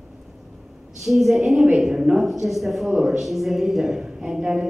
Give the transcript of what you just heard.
She's an innovator, not just a follower, she's a leader. And that